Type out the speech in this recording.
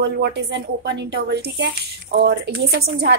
What is an open interval, ठीक है, और ये सब समझा।